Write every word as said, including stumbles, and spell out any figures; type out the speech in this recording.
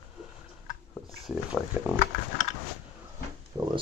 Let's see if I can fill this.